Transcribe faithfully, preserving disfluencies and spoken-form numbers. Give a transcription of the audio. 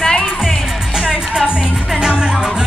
Amazing, show-stopping, phenomenal.